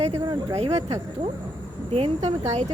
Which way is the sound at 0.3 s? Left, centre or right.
Right.